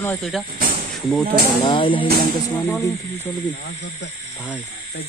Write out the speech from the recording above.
নয় তো এটা? সম্ভবত লা ইলাহা ইল্লা আনতা সুবহানাকা ইন্নী কুনতু মিনাজ জালিমিন। ভাই।